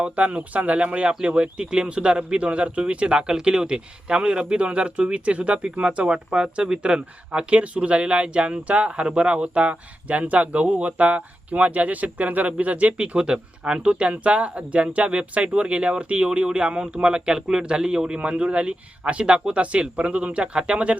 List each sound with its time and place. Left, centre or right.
0.0 s speech: right